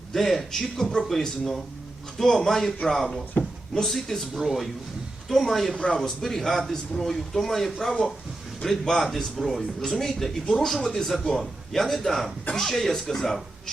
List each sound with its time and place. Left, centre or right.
0.1 s a man's voice: centre
5.7 s a man's voice: left
6.0 s a man's voice: centre